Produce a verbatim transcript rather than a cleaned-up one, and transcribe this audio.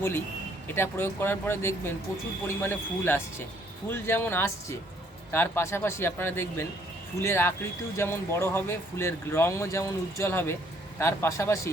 বলি, এটা প্রয়োগ করার পরে দেখবেন প্রচুর পরিমাণে ফুল আসছে। ফুল যেমন আসছে, তার পাশাপাশি আপনারা দেখবেন ফুলের আকৃতিও যেমন বড় হবে, ফুলের রঙও যেমন উজ্জ্বল হবে, তার পাশাপাশি।